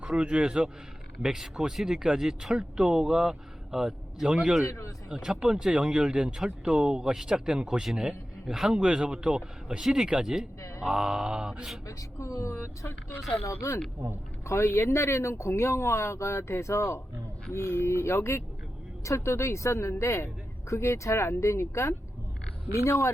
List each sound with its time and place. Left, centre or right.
0.0 s speech: centre
4.6 s speech: left
5.0 s speech: centre
11.9 s speech: left